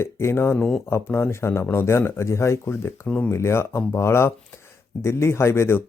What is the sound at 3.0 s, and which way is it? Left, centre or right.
Speech, centre.